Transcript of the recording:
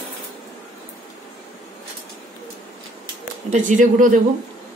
এটা জিরে গুঁড়ো দেবো।